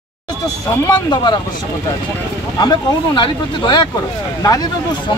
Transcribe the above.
ସମ୍ମାନ ଦେବାର ଆବଶ୍ୟକତା ଅଛି। ଆମେ କହୁନୁ ନାରୀ ପ୍ରତି ଦୟା କର, ନାରୀର ଯେଉଁ।